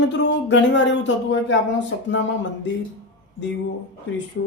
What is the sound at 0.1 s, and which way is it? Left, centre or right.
Speech, left.